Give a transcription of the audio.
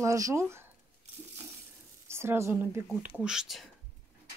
Ложу, сразу набегут кушать.